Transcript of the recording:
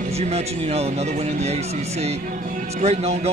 As you mentioned, another win in the ACC. It's great knowing going.